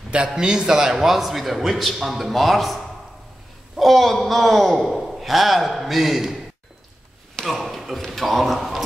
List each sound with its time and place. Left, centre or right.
0.4 s a man's voice: centre
7.4 s a man's voice: centre